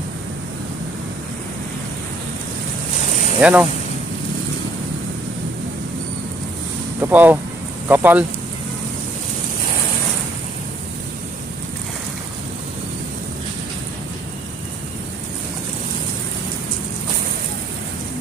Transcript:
Ayan oh. Ito pa oh. Kapal.